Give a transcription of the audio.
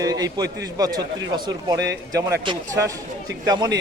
এই 35 বা 36 বছর পরে যেমন একটা উচ্ছ্বাস, ঠিক তেমনই।